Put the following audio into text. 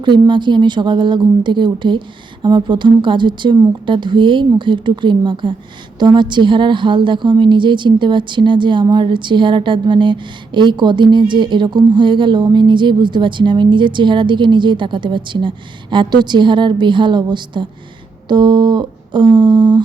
Cream মাখি আমি সকালবেলা ঘুম থেকে উঠেই। আমার প্রথম কাজ হচ্ছে মুখটা ধুয়েই মুখে একটু ক্রিম মাখা। তো আমার চেহারার হাল দেখো, আমি নিজেই চিনতে পারছি না যে আমার চেহারাটা মানে এই কদিনে যে এরকম হয়ে গেল, আমি নিজেই বুঝতে পারছি না। আমি নিজের চেহারার দিকে নিজেই তাকাতে পারছি না, এত চেহারার বেহাল অবস্থা। তো।